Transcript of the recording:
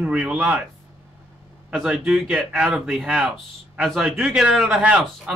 Real life. As I do get out of the house.